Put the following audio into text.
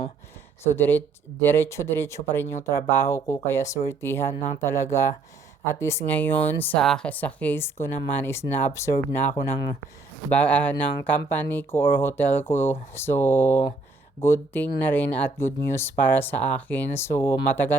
So diretso-diretso pa rin yung trabaho ko kaya swertihan lang talaga. At least ngayon sa case ko naman is na-absorb na ako ng company ko or hotel ko. So good thing na rin at good news para sa akin. So matagal.